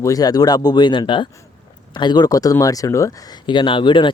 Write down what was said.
పోసి అది కూడా అబ్బు పోయిందంట, అది కూడా కొత్తది మార్చిండు. ఇక నా వీడియో.